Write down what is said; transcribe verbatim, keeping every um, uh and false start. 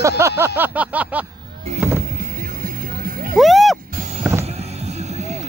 Woo!